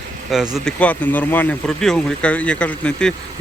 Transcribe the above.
З адекватним нормальним пробігом, як кажуть, знайти.